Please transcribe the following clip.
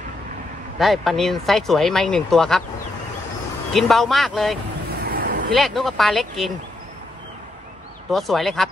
ได้ปลานิลไซส์สวยมาอีกหนึ่งตัวครับ กินเบามากเลย ทีแรกนึกว่าปลาเล็กกิน ตัวสวยเลยครับ